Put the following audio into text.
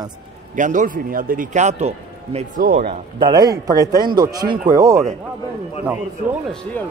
Gandolfi mi ha dedicato mezz'ora, da lei pretendo 5 ore. No. Proporzione sì.